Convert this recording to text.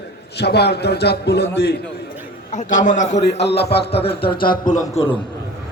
সবার দরজাত বুলন্দি কামনা করি। আল্লাহ পাক তাদের দরজাত বুলন্দ করুন।